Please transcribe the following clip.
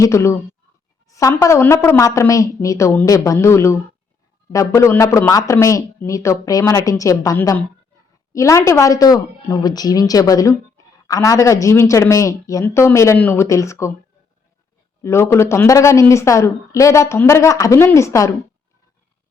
స్నేహితులు, సంపద ఉన్నప్పుడు మాత్రమే నీతో ఉండే బంధువులు, డబ్బులు ఉన్నప్పుడు మాత్రమే నీతో ప్రేమ నటించే బంధం. ఇలాంటి వారితో నువ్వు జీవించే బదులు అనాథగా జీవించడమే ఎంతో మేలని నువ్వు తెలుసుకో. లోకులు తొందరగా నిందిస్తారు లేదా తొందరగా అభినందిస్తారు.